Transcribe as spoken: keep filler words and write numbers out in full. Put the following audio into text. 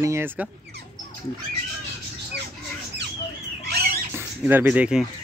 नहीं है इसका। इधर भी देखें।